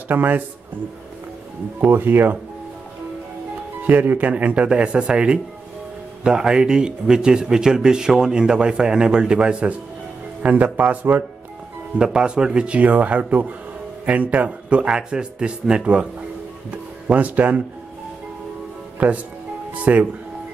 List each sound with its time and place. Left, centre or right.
0.1 s speech: right
1.9 s speech: right
3.8 s a man's voice: right
12.0 s a man's voice: centre
18.9 s a man's voice: right